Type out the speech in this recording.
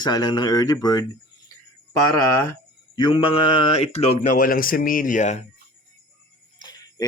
Salang ng early bird para yung mga itlog na walang semilya.